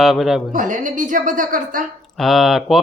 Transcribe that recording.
બરાબર. ભલે ને બીજા બધા કરતા. હા.